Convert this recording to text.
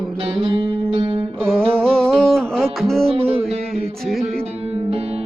Ah, aklımı yitirdim.